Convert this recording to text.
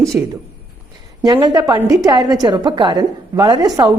ചെയ്തു. ഞങ്ങളുടെ പണ്ഡിറ്റായിരുന്ന ചെറുപ്പക്കാരൻ വളരെ.